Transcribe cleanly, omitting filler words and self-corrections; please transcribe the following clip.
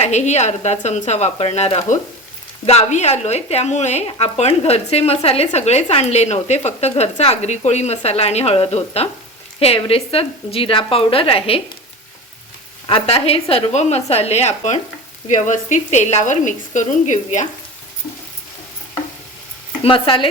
आहे, ही अर्धा चमचा वापरणार आहोत. गावी आलोय त्यामुळे आपण घरचे मसाले सगळेच आणले नव्हते, फक्त घरचा आगरी कोळी मसाला आणि हळद होता. हे एव्हरेस्टचा जिरा पावडर आहे. आता हे सर्व मसाले आपण व्यवस्थित तेलावर मिक्स करून घेऊया. मसाले.